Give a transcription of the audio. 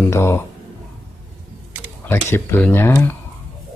Untuk fleksibelnya.